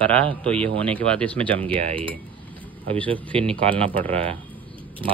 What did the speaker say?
करा तो ये होने के बाद इसमें जम गया है ये, अब इसे फिर निकालना पड़ रहा है।